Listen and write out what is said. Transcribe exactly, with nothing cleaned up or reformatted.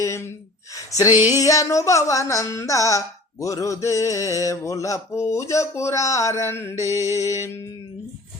శ్రీ అనుభవనంద గురుదేవుల పూజకురారండి.